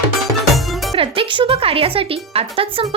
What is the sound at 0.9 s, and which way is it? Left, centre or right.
Speech, centre.